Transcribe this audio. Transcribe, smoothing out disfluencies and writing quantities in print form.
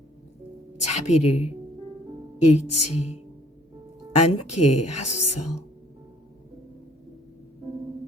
자비를 잃지 않게 하소서.